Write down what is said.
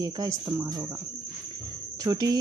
का इस्तेमाल होगा। छोटी।